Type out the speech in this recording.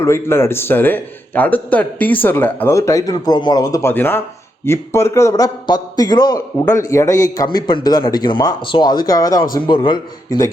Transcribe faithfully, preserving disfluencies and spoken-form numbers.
வெயிட்டில் நடிச்சிட்டாரு. அடுத்த டீசரில், அதாவது டைட்டில் ப்ரோமோவில் வந்து பார்த்தீங்கன்னா இப்போ இருக்கிறத விட பத்து கிலோ உடல் எடையை கம்மி பண்ணிட்டு தான் நடிக்கணுமா. ஸோ அதுக்காக தான் சிம்பு அவர்கள் இந்த.